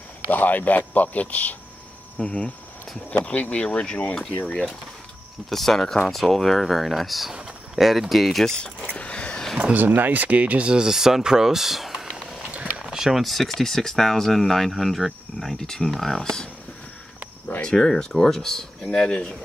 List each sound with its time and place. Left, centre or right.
0.3 s a man's voice: left; by 4.0 s centre
5.5 s speech: centre
8.5 s speech: centre
8.9 s a sound: left
9.6 s speech: right; by 15.0 s centre
15.5 s speech: centre
17.7 s speech: centre